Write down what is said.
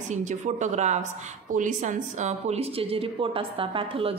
सीनचे photographs, पोलीसचे जे report असतात, pathology.